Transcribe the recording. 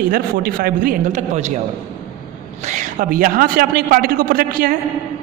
इधर 45 degree angle तक पहुंच गया होगा। अब यहाँ से आपने एक पार्टिकल को प्रोजेक्ट किया है।